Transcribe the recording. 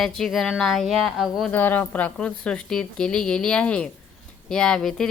याची गणना या अगोदर प्राकृत सृष्टीत केली गेली आहे. या व्यतिरिक्त.